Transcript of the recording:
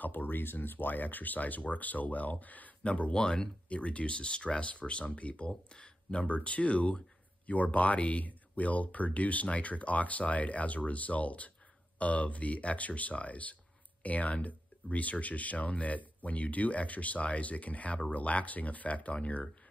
Couple reasons why exercise works so well. Number one, it reduces stress for some people. Number two, your body will produce nitric oxide as a result of the exercise. And research has shown that when you do exercise, it can have a relaxing effect on your